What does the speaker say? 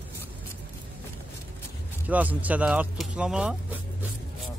Kilosi nechadan ortib turibsizlarmi?